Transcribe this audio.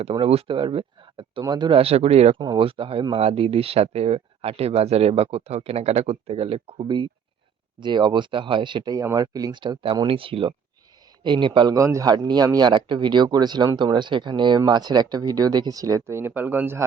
তোমরা বুঝতে পারবে। আর তোমাদেরও আশা করি এরকম অবস্থা হয় মা দিদির সাথে হাটে বাজারে বা কোথাও কেনাকাটা করতে গেলে খুবই যে অবস্থা হয়, সেটাই আমার ফিলিংসটা তেমনই ছিল। এই নেপালগঞ্জ হাট নিয়ে আমি আর একটা ভিডিও করেছিলাম, তোমরা সেখানে মাছের একটা ভিডিও দেখেছিলে। তো এই নেপালগঞ্জ হাট।